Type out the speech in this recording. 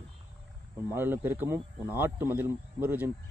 உன் மாடுகளின் பெருக்கமும் உன் ஆட்டு மந்தையிலும் மிருகஜீவன்.